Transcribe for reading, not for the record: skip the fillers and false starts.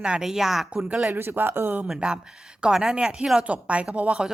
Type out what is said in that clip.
นาได้ยาก คุณก็เลยรู้สึกว่า เออ เหมือนแบบก่อนหน้าเนี้ยที่เราจบไปก็เพราะว่าเขา